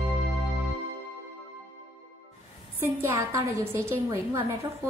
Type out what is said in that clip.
Xin chào, tôi là dược sĩ Trang Nguyễn và hôm nay rất vui.